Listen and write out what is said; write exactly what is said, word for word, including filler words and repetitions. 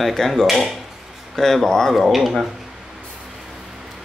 Đây cán gỗ, cái vỏ gỗ luôn ha.